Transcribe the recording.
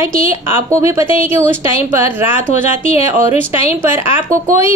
कि आपको भी पता है कि उस टाइम पर रात हो जाती है और उस टाइम पर आपको कोई।